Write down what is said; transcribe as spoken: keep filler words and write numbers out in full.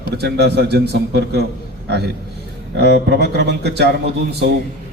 प्रचंड असा जनसंपर्क आहे. अ, प्रभाग क्रमांक चार मधून सौ.